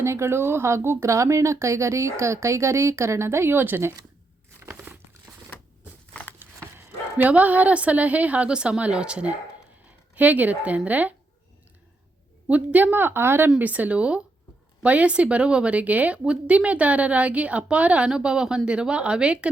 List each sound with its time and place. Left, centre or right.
0.0 s speech: right
4.9 s crumpling: centre
6.4 s dog: right
7.3 s a woman's voice: right
12.5 s a woman's voice: right
13.6 s a woman's voice: right